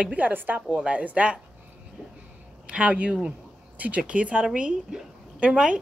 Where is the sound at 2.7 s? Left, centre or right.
Centre.